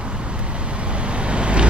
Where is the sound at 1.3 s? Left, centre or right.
Right.